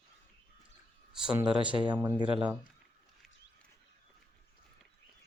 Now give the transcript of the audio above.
सुंदर अशा या मंदिराला.